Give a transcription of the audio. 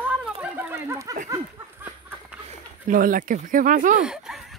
Lola, ¿qué pasó?